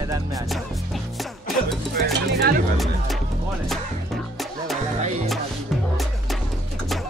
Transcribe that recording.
मैदान में आ जाओ। कौन है?